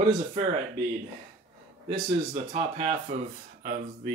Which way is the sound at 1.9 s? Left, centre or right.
Right.